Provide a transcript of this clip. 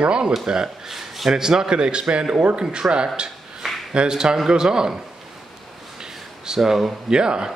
Wrong with that. And it's not going to expand or contract as time goes on. So yeah,